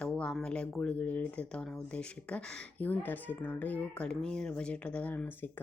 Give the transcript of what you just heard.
ಆಮೇಲೆ ಗುಳಿ ಗಿಳಿ ಇಳಿತಿರ್ತಾವೆ ಅನ್ನೋ ಉದ್ದೇಶಕ್ಕೆ ಇವನ್ನ ತರ್ಸಿದ್ದು ನೋಡಿರಿ. ಇವು ಕಡಿಮೆ ಬಜೆಟ್ದಾಗ ನನಗೆ ಸಿಕ್ಕವು.